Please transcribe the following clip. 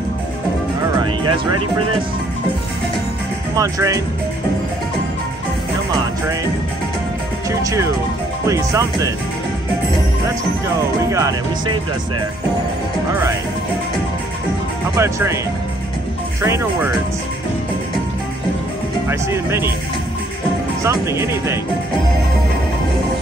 All right, you guys ready for this? Come on, train. Come on, train. Choo-choo. Please, something. Let's go. We got it. We saved us there. All right. How about a train? Train or words? I see the mini. Something, anything.